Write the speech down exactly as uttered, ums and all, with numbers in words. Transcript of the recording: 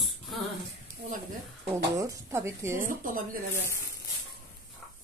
Olabilir. Olur. Tabii ki. Tuzluk da olabilir, evet.